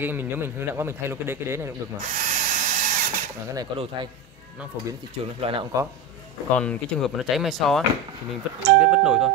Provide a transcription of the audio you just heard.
Mình nếu mình hư nặng quá mình thay luôn cái đế này cũng được mà. Và cái này có đồ thay, nó phổ biến thị trường, loại nào cũng có. Còn cái trường hợp mà nó cháy mai so á, thì mình vứt nồi thôi.